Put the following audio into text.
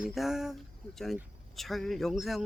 저는 잘 영상.